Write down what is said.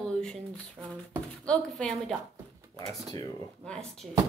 Evolutions from local Family Dollar. Last two. Last two.